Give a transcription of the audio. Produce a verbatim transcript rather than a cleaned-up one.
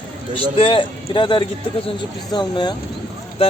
İşte birader gittik az önce pizza almaya.